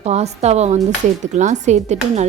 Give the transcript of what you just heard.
பாஸ்தாவை வந்து சேர்த்துக்கலாம். சேர்த்துட்டு